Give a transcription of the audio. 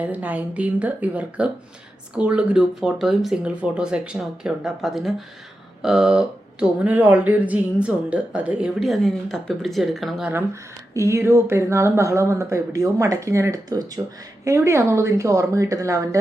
അതായത് 19th ഇവർക്ക് സ്കൂളിൽ ഗ്രൂപ്പ് ഫോട്ടോയും സിംഗിൾ ഫോട്ടോ സെക്ഷനും ഒക്കെ ഉണ്ട്. അപ്പോൾ അതിന് തോമിനൊരു ഓൾറെഡി ഒരു ജീൻസും ഉണ്ട്. അത് എവിടെയാണെന്ന് ഞാൻ തപ്പിപ്പിടിച്ചെടുക്കണം. കാരണം ഈ ഒരു പെരുന്നാളും ബഹളവും വന്നപ്പോൾ എവിടെയോ മടക്കി ഞാൻ എടുത്തു വെച്ചു. എവിടെയാണെന്നുള്ളത് എനിക്ക് ഓർമ്മ കിട്ടുന്നില്ല. അവന്റെ.